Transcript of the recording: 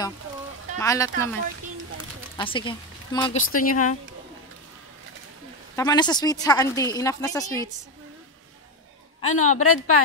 Maalat naman. Ah, sige. Mga gusto nyo ha. Tama na sa sweets ha, Andy. Enough na sa sweets. Ano, bread pan.